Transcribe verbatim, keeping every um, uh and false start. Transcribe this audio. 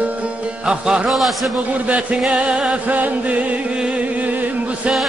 Ah kahrolası bu gurbetin efendim, bu sen.